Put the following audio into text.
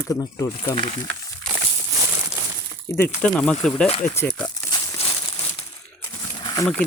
നമുക്ക് നട്ടു കൊടുക്കാം. പിന്നെ ഇതിട്ട് നമുക്കിവിടെ വെച്ചേക്കാം. നമുക്ക്.